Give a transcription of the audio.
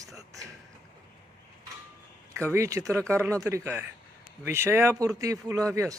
असतात. कवी चित्रकारांना तरी काय, विषयापुरती फुलं हवी असतात.